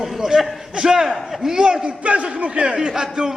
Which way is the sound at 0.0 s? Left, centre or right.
Centre.